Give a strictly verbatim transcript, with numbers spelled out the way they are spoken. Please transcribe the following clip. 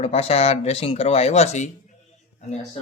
આપણે પાછા ડ્રેસિંગ કરવા આવ્યા છીએ અને.